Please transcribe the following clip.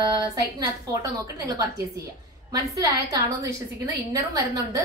സൈറ്റിനകത്ത് photo നോക്കിയിട്ട് നിങ്ങൾ purchase ചെയ്യുക. മനസ്സിലായ കാണുമെന്ന് വിശ്വസിക്കുന്നു. ഇന്നറും വരുന്നുണ്ട്.